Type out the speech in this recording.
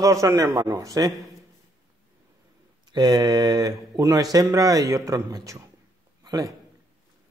Dos son hermanos, ¿eh? Uno es hembra y otro es macho, ¿vale?